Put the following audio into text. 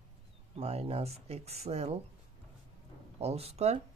minus XL whole square.